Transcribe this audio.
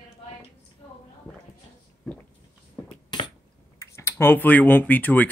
Hopefully it won't be too